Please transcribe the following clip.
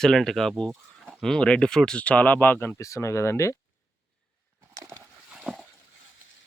Excellent కాపు. Red fruits చాలా బాగా కనిపిస్తున్నాయి కదండి.